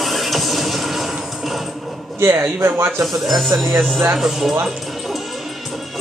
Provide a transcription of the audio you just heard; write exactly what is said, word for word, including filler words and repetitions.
Yeah, you better watch out for the S N E S Zapper, boy.